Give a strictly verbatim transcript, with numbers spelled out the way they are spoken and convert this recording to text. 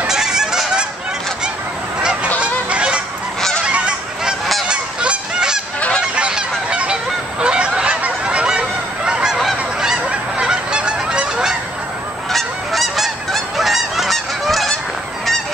(no speech)